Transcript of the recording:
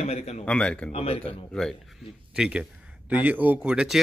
American would होता है, right, ठीक है। तो ये ओक वुड है।